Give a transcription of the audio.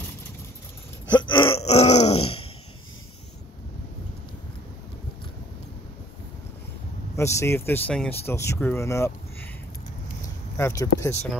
Let's see if this thing is still screwing up after pissing around.